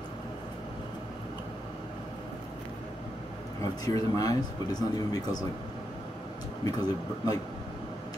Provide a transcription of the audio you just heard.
I have tears in my eyes, but it's not even because it like.